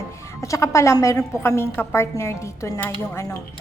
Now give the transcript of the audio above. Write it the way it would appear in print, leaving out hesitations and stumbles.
At saka pala, meron po kaming kapartner dito na yung ano,